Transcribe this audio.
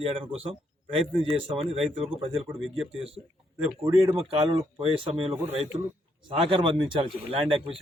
చేయడం కోసం ప్రయత్నం చేస్తామని రైతులకు ప్రజలకు కూడా విజ్ఞప్తి చేస్తూ, రేపు కుడి ఎడమ కాలువలకు పోయే సమయంలో కూడా రైతులు సహకారం అందించాలని చెప్పి ల్యాండ్ అక్విజిషన్.